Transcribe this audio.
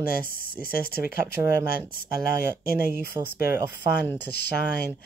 It says to recapture romance, allow your inner youthful spirit of fun to shine.